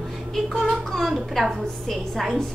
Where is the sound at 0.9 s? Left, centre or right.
Centre.